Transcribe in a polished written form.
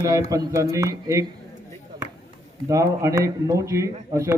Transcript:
आहे पंचांनी एक धाव आणि एक नोची अशा.